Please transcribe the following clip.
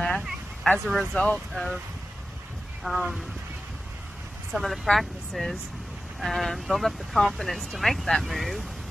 As a result of some of the practices, build up the confidence to make that move.